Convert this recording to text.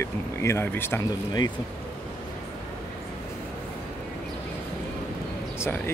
You know, if you stand underneath them. So